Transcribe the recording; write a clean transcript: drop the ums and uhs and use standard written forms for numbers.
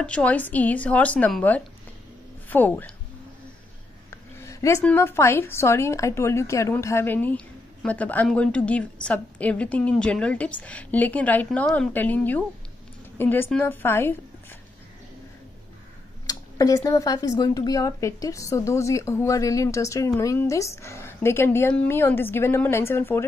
Choice is horse number 4. Race number 5, sorry I told you I don't have any, matlab I'm going to give everything in general tips, lekin right now I'm telling you in race number 5, race number 5 is going to be our pet tips. So those who are really interested in knowing this, they can DM me on this given number 9748.